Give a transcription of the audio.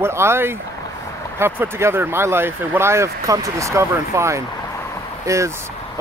What I have put together in my life and what I have come to discover and find is a